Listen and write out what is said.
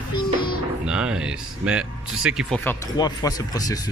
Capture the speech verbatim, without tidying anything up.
Fini. Nice. Mais tu sais qu'il faut faire trois fois ce processus.